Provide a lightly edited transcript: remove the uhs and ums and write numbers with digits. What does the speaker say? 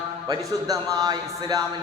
പരിശുദ്ധമായ ഇസ്ലാമിൽ.